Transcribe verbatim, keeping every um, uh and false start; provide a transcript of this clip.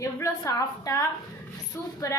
எவ்வளோ சாஃப்டாக சூப்பராக.